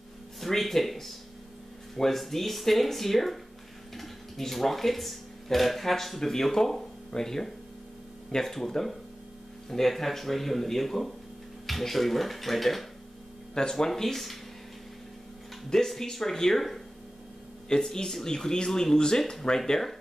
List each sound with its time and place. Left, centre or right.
0.4 s speech: centre
15.7 s speech: centre
17.6 s speech: centre